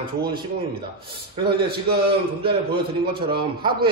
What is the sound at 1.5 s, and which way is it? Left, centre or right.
Speech, right.